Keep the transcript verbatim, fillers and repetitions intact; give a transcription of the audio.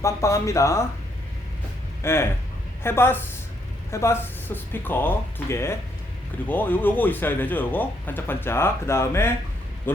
빵빵합니다. 예, 헤바스 헤바스 스피커 두 개. 그리고 요, 요거 있어야 되죠. 요거 반짝반짝. 그 다음에.